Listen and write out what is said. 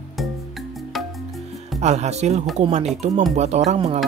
Alhasil, hukuman itu membuat orang mengalami